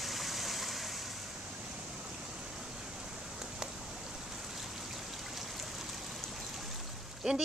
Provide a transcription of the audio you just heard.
In